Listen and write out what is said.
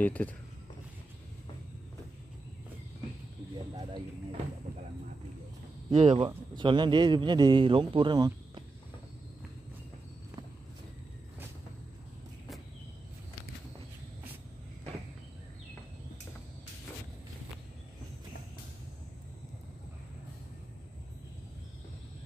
Itu tuh. Biar nggak ada airnya itu nggak bakalan mati dia. Iya ya Pak, soalnya dia hidupnya di lumpur emang.